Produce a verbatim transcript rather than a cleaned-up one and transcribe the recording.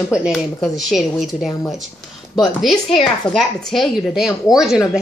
I'm putting that in because it shedded way too damn much. But this hair, I forgot to tell you the damn origin of the